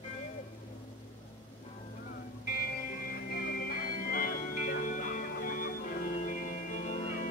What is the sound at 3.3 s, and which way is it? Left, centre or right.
Music, left.